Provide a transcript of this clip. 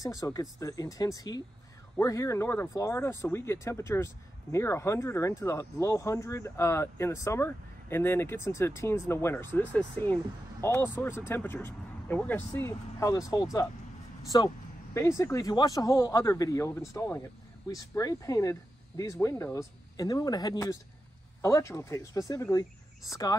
So it gets the intense heat. We're here in northern Florida, so we get temperatures near 100 or into the low 100 in the summer, and then it gets into the teens in the winter. So this has seen all sorts of temperatures, and we're gonna see how this holds up. So basically, if you watch the whole other video of installing it, we spray painted these windows, and then we went ahead and used electrical tape, specifically Scotch.